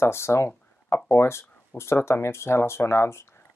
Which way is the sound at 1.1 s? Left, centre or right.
Left.